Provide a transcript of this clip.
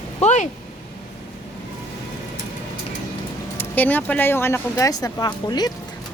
Hoy! Yan nga pala yung anak ko, guys, napakakulit.